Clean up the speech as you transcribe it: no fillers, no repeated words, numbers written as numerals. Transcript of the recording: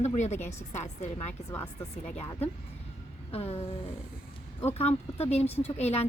Buraya da Gençlik Servisleri Merkezi vasıtasıyla geldim. O kampta benim için çok eğlenceli.